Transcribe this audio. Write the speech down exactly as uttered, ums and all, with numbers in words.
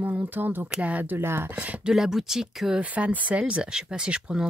Longtemps, donc la, de la, de la boutique euh, Fansells, je sais pas si je prononce.